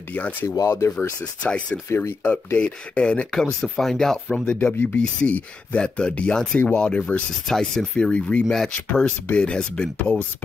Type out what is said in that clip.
Deontay Wilder versus Tyson Fury update, and it comes to find out from the WBC that the Deontay Wilder versus Tyson Fury rematch purse bid has been postponed.